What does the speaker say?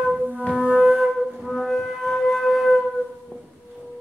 (no speech)